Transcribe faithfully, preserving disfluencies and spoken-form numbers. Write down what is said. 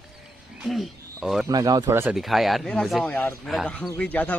और अपना गांव थोड़ा सा दिखा यार मुझे। मेरा गांव यार, मेरा हाँ। गांव कोई ज्यादा।